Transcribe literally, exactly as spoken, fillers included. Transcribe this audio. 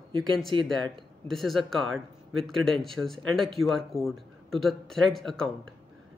You can see that this is a card with credentials and a Q R code to the Threads account.